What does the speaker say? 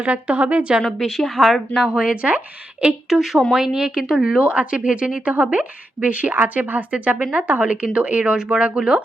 রাখতে হবে যেন বেশি হার্ড না হয়ে যায়। একটু সময় নিয়ে কিন্তু লো আঁচে ভেজে নিতে হবে, বেশি আঁচে ভাজতে যাবেন না, তাহলে কিন্তু এই রসবড়াগুলো।